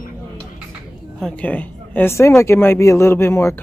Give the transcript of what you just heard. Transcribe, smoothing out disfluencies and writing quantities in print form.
Okay. It seemed like it might be a little bit more